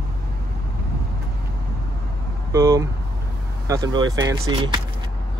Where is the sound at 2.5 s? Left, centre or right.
Centre.